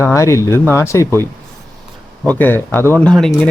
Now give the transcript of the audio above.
കാര്യമില്ല, ഇത് നാശമായിപ്പോയി. ഓക്കെ, അതുകൊണ്ടാണ് ഇങ്ങനെ.